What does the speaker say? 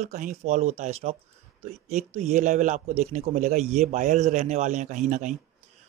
कहीं फॉल होता है स्टॉक तो एक तो ये लेवल आपको देखने को मिलेगा, ये बायर्स रहने वाले हैं कहीं ना कहीं।